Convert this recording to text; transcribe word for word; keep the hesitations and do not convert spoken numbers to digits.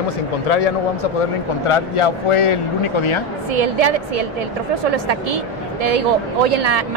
Encontrar, ya no vamos a poderlo encontrar, ya fue el único día. Sí, el día de, sí, el, el trofeo solo está aquí. Te digo, hoy en la